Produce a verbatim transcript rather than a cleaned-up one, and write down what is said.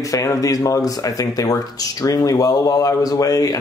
Fan of these mugs. I think they worked extremely well while I was away, and